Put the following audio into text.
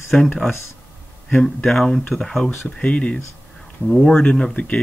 Sent us him down to the house of Hades, warden of the